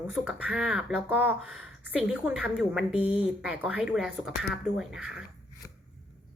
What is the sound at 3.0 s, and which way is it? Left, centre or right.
Speech, left.